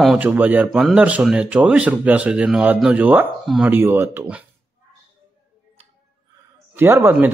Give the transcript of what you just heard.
ઊંચું બજાર 1524 રૂપિયા સુધીનું આજનું જોવા મળ્યું હતું. ત્યારબાદ.